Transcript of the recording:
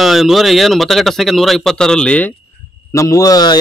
ನೂರ ಏನು ಮತಗಟ್ಟೆ ಸಂಖ್ಯೆ 126ರಲ್ಲಿ ನಮ್ಮ.